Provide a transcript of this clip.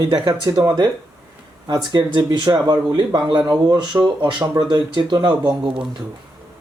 দেখাচ্ছি তোমাদের আজকের যে বিষয়, আবার বলি, বাংলা নববর্ষ, অসাম্প্রদায়িক চেতনা ও বঙ্গবন্ধু।